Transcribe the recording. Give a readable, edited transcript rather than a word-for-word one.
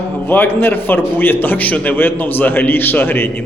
Вагнер фарбує так, що не видно взагалі шагрені.